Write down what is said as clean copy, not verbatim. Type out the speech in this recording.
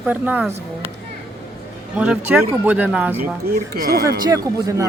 Тепер назву. Може, в чеку буде назва? Ну, курка. Слухай, в чеку буде назва.